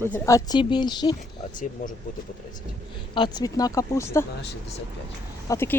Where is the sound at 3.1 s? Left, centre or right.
Centre.